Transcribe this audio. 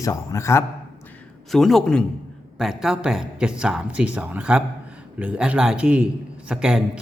2 นะครับ 061 898 7342 นะครับ หรือ add ไลน์ที่สแกน